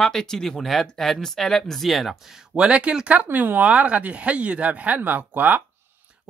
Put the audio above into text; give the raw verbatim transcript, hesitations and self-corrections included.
التليفون. هاد هاد المسألة مزيانه، ولكن ال carte mémoire غادي يحيدها بحال ما هكا.